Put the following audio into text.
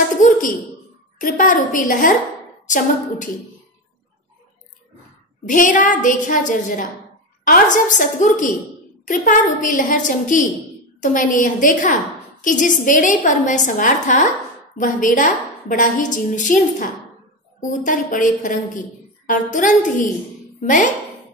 सतगुर की कृपा रूपी लहर चमक उठी। भेरा देखा जर्जरा, और जब सतगुर की कृपा रूपी लहर चमकी तो मैंने यह देखा कि जिस बेड़े पर मैं सवार था वह बेड़ा बड़ा ही जीर्णशीर्ण था। उतर पड़े फरंकी, और तुरंत ही मैं